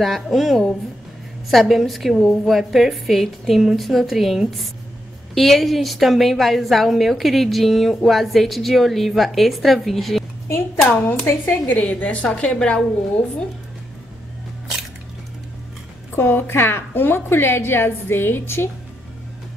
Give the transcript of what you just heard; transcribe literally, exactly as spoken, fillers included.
Um ovo. Sabemos que o ovo é perfeito, tem muitos nutrientes. E a gente também vai usar o meu queridinho, o azeite de oliva extra virgem. Então, não tem segredo, é só quebrar o ovo, colocar uma colher de azeite.